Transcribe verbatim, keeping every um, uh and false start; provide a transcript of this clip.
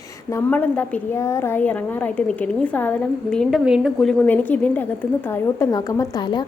നമ്മളെന്താ പിരിയാറായി ഇറങ്ങാറായിട്ട് നിൽക്കണം. ഈ സാധനം വീണ്ടും വീണ്ടും കുലുങ്ങുന്നു. എനിക്ക് ഇതിന്റെ അകത്തുനിന്ന് താഴോട്ട് നോക്കുമ്പോൾ തല.